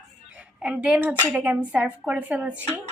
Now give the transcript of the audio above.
And then হচ্ছে এটাকে আমি সার্ভ করে ফেলেছি।